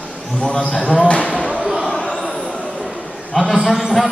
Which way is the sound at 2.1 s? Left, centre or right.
Centre.